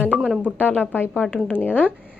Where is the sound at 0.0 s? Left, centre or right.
Right.